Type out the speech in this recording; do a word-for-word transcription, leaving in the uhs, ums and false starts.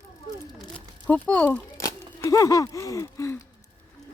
ফুপু।